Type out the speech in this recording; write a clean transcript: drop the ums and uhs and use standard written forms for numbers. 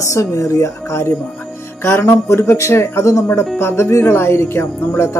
പ്രയാസമേറിയ കാര്യമാണ്. കാരണം ഒരുപക്ഷെ അത് നമ്മുടെ പദവികളായിരിക്കാം നമ്മളെ.